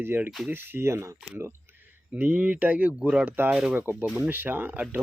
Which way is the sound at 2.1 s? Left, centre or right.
Right.